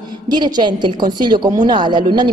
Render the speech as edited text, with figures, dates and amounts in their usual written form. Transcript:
Di recente il Consiglio Comunale, all'unanimità